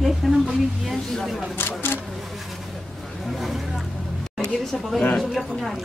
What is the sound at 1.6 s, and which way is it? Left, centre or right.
Speech, left.